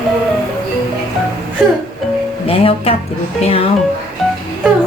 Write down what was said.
อย่าให้เขากัดสิลูกไม่เอา